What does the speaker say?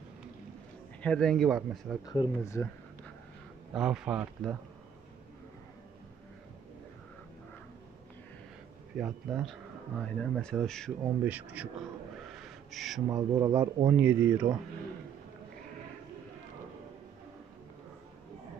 Her rengi var mesela kırmızı daha farklı. Fiyatlar aynı. Mesela şu 15,5. Şu Marlboro'lar 17 euro.